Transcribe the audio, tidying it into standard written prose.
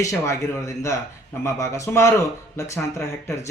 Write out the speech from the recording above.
ಪ್ರದೇಶವಾಗಿರುವುದರಿಂದ ನಮ್ಮ ಭಾಗ ಸುಮಾರು ಲಕ್ಷಾಂತರ ಹೆಕ್ಟೇರ್.